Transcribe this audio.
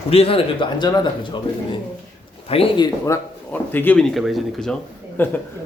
우리 회사는 그래도 안전하다, 그죠, 매니저님? 당연히 이게 워낙 대기업이니까 매니저님, 그죠? 네.